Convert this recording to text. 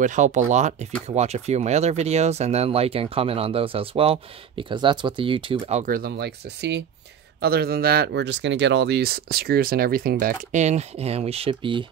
It would help a lot if you could watch a few of my other videos and then like and comment on those as well, because that's what the YouTube algorithm likes to see. Other than that, we're just going to get all these screws and everything back in, and we should be